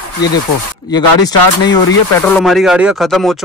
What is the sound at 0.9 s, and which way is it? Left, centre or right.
Speech, centre.